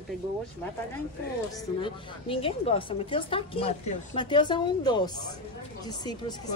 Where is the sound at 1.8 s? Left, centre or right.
Centre.